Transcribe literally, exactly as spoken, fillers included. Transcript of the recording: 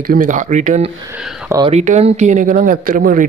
කිව්වේ මේක return return කියන එක නම් ඇත්තටම.